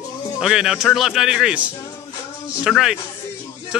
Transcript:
Okay, now turn left 90 degrees. Turn right. To